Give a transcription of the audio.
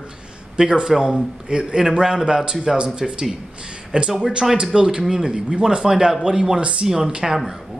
bigger film in around about 2015. And so we're trying to build a community. We want to find out what do you want to see on camera.